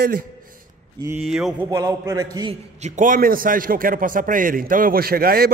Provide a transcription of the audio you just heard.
Ele. E eu vou bolar o plano aqui de qual a mensagem que eu quero passar pra ele. Então eu vou chegar aí,